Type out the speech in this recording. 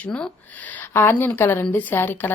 Onion colour అండి sari colour.